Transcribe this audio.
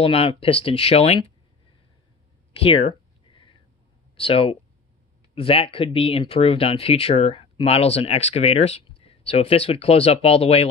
Amount of piston showing here. So that could be improved on future models and excavators. So if this would close up all the way